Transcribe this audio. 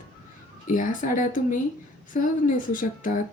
या साड्या तुम्ही सहज नेसू शकतात.